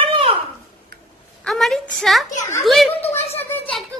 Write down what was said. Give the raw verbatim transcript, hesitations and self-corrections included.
আমার ইচ্ছা দুই তোমার সাথে চ্যাট।